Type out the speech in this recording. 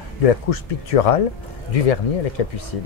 De la couche picturale du vernis à la capucine.